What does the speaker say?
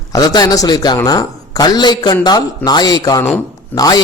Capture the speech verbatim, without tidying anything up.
அதைத்தான் என்ன சொல்லியிருக்காங்கன்னா, கல்லை கண்டால் நாயை காணோம், நாயை.